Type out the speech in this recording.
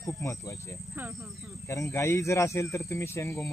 खूप महत्वाची आहे. हा हा हा कारण गाई जर असेल तर तुम्ही शेण गोमूत्र.